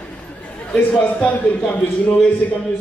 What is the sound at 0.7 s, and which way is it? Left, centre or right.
A man's voice, left.